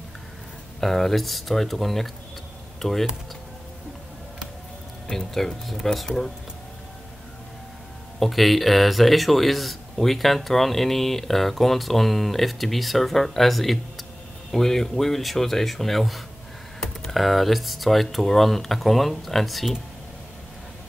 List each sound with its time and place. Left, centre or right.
0.7 s speech: centre
5.1 s speech: centre
8.2 s speech: centre